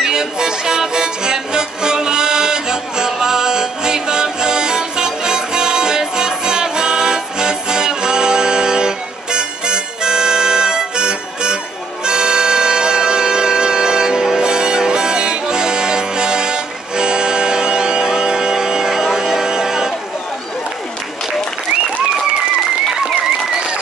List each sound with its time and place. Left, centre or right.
0.0 s music: right